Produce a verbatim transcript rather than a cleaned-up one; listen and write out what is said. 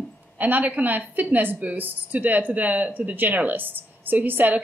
another kind of fitness boost to the, to the, to the generalist. So he said,